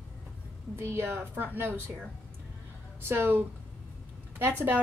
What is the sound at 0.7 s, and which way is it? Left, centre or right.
A woman's voice, right.